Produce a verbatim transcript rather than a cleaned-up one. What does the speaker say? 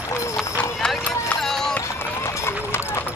Gotta get the dog.